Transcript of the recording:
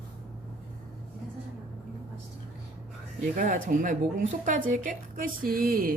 얘가 정말 모공 속까지 깨끗이.